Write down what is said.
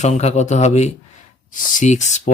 সংখ্যা কত হবে? 6।